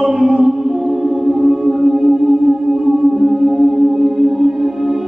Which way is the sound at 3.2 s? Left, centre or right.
Centre.